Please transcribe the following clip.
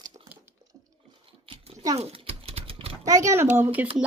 짱. 딸기 하나 먹어보겠습니다.